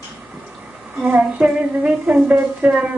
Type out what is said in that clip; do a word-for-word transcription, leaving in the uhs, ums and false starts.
Uh, here is written that um,